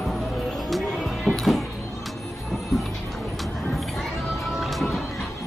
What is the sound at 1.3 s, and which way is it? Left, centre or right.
Music, centre.